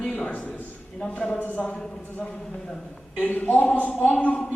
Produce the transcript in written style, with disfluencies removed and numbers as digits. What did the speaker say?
Realize this. І нам треба про це завжди пам'ятати. In almost all European